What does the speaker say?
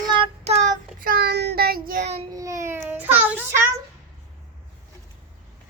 Tavşan da gelir. Tavşan.